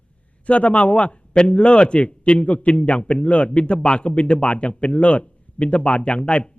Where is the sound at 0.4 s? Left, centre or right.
Left.